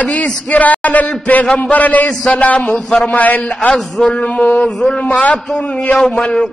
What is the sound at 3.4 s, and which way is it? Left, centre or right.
Speech, left.